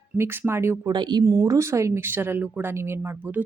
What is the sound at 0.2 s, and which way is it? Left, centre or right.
Speech, right.